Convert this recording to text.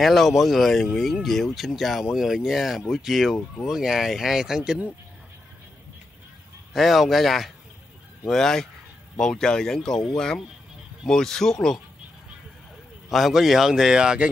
Hello mọi người, Nguyễn Diệu xin chào mọi người nha. Buổi chiều của ngày 2 tháng 9. Thấy không cả nhà? Người ơi, bầu trời vẫn còn u ám, mưa suốt luôn. Thôi không có gì hơn thì cái.